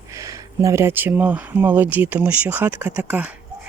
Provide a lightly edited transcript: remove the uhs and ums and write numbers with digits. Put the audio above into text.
Навряд чи молоді, тому що хатка така.